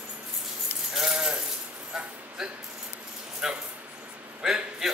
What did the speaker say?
Good. Sit. No. Wait, heel.